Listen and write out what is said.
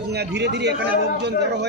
ধীরে ধীরে এখানে লোকজন জড়ো হয়ে।